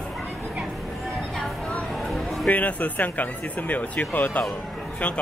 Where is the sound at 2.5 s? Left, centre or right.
Left.